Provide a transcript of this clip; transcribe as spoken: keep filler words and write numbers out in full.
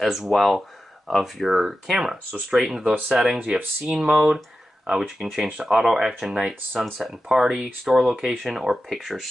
as well of your camera. So straight into those settings, you have scene mode, uh, which you can change to auto, action, night, sunset, and party, store location, or picture.